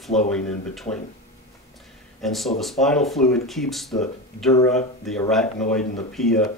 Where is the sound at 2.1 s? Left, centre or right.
Centre.